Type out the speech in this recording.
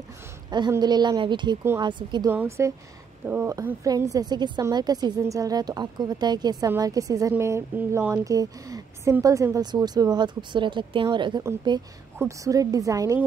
अल्हम्दुलिल्लाह मैं भी ठीक हूँ आप सबकी दुआओं से। तो फ्रेंड्स, जैसे कि समर का सीज़न चल रहा है तो आपको पता है कि समर के सीज़न में लॉन के simple simple suits भी बहुत खूबसूरत लगते हैं और अगर उन पे खूबसूरत डिज़ाइनिंग।